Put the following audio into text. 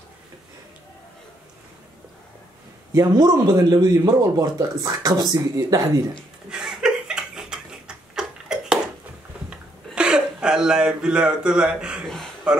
Yaa muran badan labadiin mar walba horta isqabsiga iyo dhexdiina? Wallahi billahi watallahi.